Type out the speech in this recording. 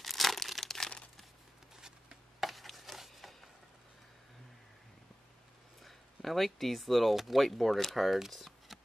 I like these little white border cards.